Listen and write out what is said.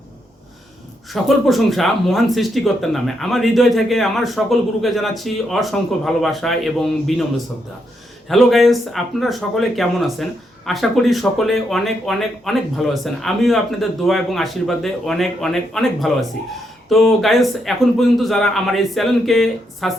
সকল প্রশংসা মহান সৃষ্টিকর্তার নামে। আমার হৃদয় থেকে আমার সকল গুরুকে জানাচ্ছি অসংখ্য ভালোবাসা এবং বিনম্র শ্রদ্ধা। হ্যালো গাইস, আপনারা সকলে কেমন আছেন? আশা করি সকলে অনেক অনেক অনেক ভালো আছেন। আমিও আপনাদের দোয়া এবং আশীর্বাদে অনেক অনেক অনেক ভালো আছি। তো গাইস, এখন পর্যন্ত যারা আমার এই চ্যানেলকে